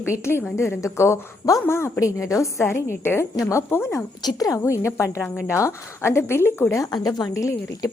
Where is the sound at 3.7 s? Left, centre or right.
Left.